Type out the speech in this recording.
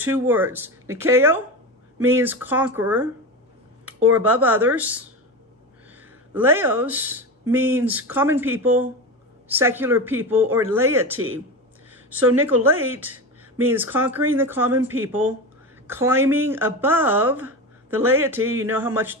Two words. Nikao means conqueror or above others. Laos means common people, secular people, or laity. So Nicolait means conquering the common people, climbing above the laity. You know how much